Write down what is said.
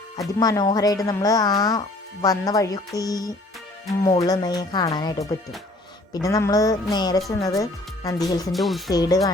അതിമനോഹരമായിട്ട് നമ്മൾ ആ വന്ന വഴിയൊക്കെ ഈ മുകളിൽ നിന്ന് കഴിഞ്ഞാൽ കാണാനായിട്ട് പറ്റും. പിന്നെ നമ്മൾ നേരെ ചെന്നത് നന്ദി ഹിൽസിന്റെ ഉൾസൈഡ്.